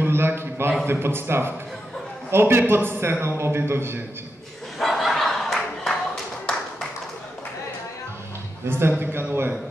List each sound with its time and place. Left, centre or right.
0.0 s a man's voice: right
4.7 s dog: centre
8.6 s a man's voice: right